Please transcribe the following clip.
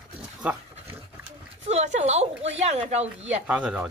呵，是吧？像老虎一样啊，着急呀！他可着。